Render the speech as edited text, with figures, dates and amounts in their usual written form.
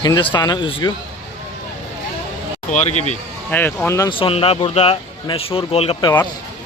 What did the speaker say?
Hindistan'a özgü. Fuar gibi. Evet, ondan sonra burada meşhur golgappe var.